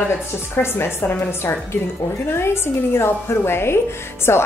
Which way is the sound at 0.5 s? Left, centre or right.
Left.